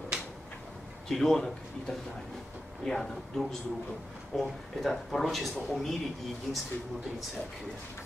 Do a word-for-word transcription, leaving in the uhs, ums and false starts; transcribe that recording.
Теленок и так далее. Рядом, друг с другом. Он, это пророчество о мире и единстве внутри церкви.